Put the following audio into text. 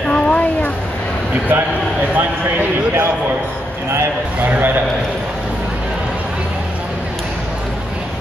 If I'm training a cow horse and I have a got her right up there.